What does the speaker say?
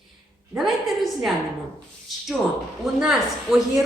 Давайте розглянемо, що у нас огірок.